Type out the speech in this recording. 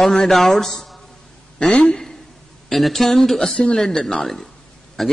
My doubts and an attempt to assimilate that knowledge.